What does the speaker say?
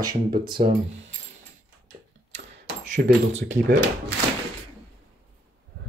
But should be able to keep it.